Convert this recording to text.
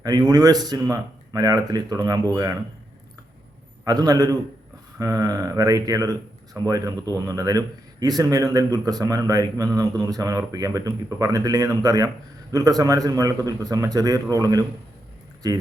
അങ്ങനെ universe cinema മലയാളത്തിൽ തുടങ്ങാൻ പോവുകയാണ്. അത് നല്ലൊരു വെറൈറ്റിയുള്ളൊരു സംഭവമായിട്ട് നമുക്ക് തോന്നുന്നുണ്ട്. എന്തായാലും ഈ സിനിമയിലും എന്തായാലും ദുൽഖർ സൽമാൻ ഉണ്ടായിരിക്കുമെന്ന് നമുക്ക് 100% ഉറപ്പിക്കാൻ പറ്റും. ഇപ്പോൾ പറഞ്ഞിട്ടില്ലെങ്കിൽ നമുക്കറിയാം, ദുൽഖർ സൽമാൻ സിനിമകളിലൊക്കെ ദുൽഖർ സൽമാൻ ചെറിയൊരു റോളെങ്കിലും.